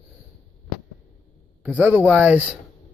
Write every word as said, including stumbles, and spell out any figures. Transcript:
'Cause otherwise,